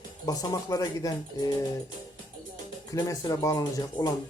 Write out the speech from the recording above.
Basamaklara giden klemenslere bağlanacak olan.